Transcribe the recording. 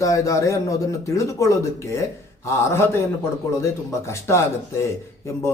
ಇದ್ದಾರೆ ಅನ್ನೋದನ್ನು ತಿಳಿದುಕೊಳ್ಳೋದಕ್ಕೆ ಆ ಅರ್ಹತೆಯನ್ನು ಪಡ್ಕೊಳ್ಳೋದೇ ತುಂಬ ಕಷ್ಟ ಆಗುತ್ತೆ ಎಂಬ.